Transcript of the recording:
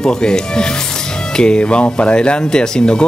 Que vamos para adelante haciendo cosas.